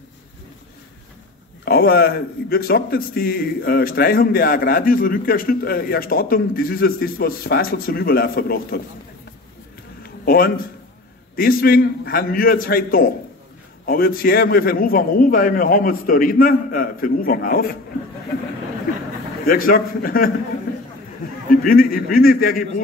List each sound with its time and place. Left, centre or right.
1.6 s a man's voice: left
10.0 s a sound: left
11.3 s a man's voice: left
19.4 s a man's voice: left
21.6 s a man's voice: left